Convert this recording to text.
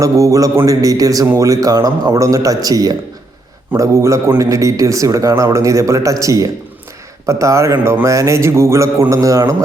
Google അക്കൗണ്ടിന്റെ details മുകളിൽ കാണാം. അവിടെ ഒന്ന് ടച്ച് ചെയ്യുക. നമ്മുടെ ഗൂഗിൾ അക്കൗണ്ടിന്റെ ഡീറ്റെയിൽസ് ഇവിടെ കാണാം. അവിടെ ഒന്ന് ഇതേപോലെ ടച്ച് ചെയ്യുക. അപ്പോൾ താഴെ കണ്ടോ, manage Google account എന്ന് കാണും.